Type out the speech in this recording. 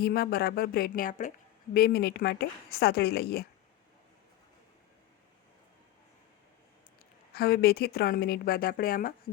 ઘીમાં બરાબર બ્રેડને આપણે 2 મિનિટ માટે સાતળી લઈએ. હવે 2થી 3 મિનિટ બાદ આપણે આમાં